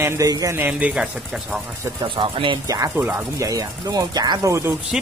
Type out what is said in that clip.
Em đi cái anh em đi cà xịt cà sọt, cà xịt cà sọt, anh em trả tôi lại cũng vậy à, đúng không? Trả tôi ship.